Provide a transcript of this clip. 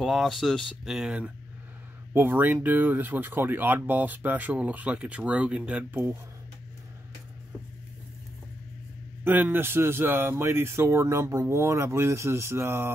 Colossus and Wolverine do. This one's called the Oddball Special. It looks like it's Rogue and Deadpool. Then this is Mighty Thor number 1. I believe this is